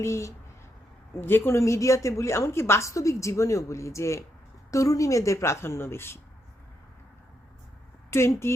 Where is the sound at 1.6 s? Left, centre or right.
Left.